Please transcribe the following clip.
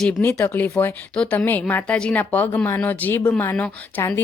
જીભની તકલીફ હોય તો તમે માતાજીના પગ માનો, જીભ માનો, ચાંદી.